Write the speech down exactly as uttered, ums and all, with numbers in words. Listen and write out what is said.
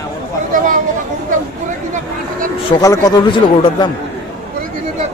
সকালে কত উঠেছিল গরুটার দাম?